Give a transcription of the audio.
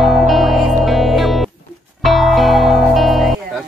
Não é esse, não eu.